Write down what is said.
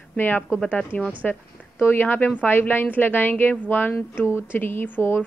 मैं आपको बताती हूँ अक्सर। तो यहाँ पे हम 5 लाइंस लगाएंगे, 1 2 3 4।